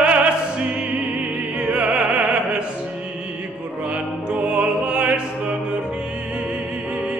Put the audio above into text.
Iesu, Iesu, gwrando lais fy nghri.